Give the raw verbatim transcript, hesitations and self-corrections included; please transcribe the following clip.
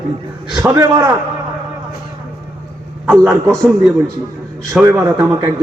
শবে বরাত, আল্লাহর কসম দিয়ে বলছি, শবে বরাত আমাকে একজন।